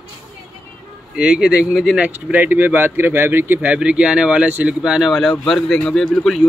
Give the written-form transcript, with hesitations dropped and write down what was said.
एक ही देखेंगे जी next variety में बात करें फैब्रिक की, फैब्रिक ही आने वाला है, सिल्क पे आने वाला है। वर्क देखेंगे भैया बिल्कुल।